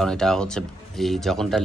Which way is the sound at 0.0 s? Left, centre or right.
Centre.